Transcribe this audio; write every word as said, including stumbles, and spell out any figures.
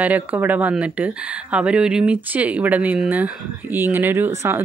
അവരൊക്കെ ഇവിടെ വന്നിട്ട് അവരൊരുമിച്ച് ഇവിടെ നിന്ന് ഇങ്ങനൊരു.